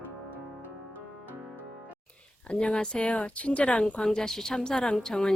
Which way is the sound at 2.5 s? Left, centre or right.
Centre.